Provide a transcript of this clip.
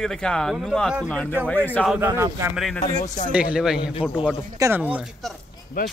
देखा नु हाथ को लान दे भाई, सावधान आप कैमरे ने। देख ले भाई फोटो वाटो क्या था मैं। बस।